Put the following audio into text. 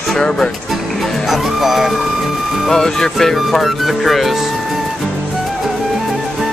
Sherbet. Apple pie. What was your favorite part of the cruise?